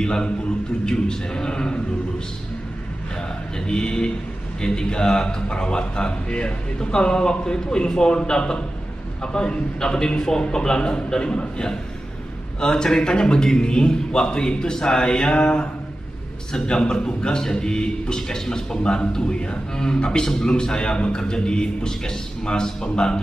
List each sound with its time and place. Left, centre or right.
0.0 s a man's voice: centre
3.5 s a man's voice: centre